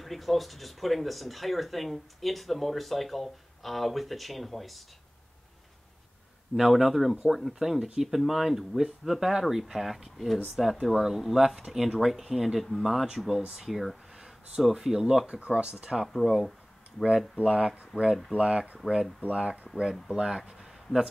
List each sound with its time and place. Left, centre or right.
0.0 s speech: centre
6.5 s speech: centre
14.1 s a sound: centre
14.6 s speech: centre
16.1 s speech: centre
17.4 s speech: right
17.9 s speech: centre
18.8 s speech: centre
20.1 s speech: centre
20.5 s a sound: centre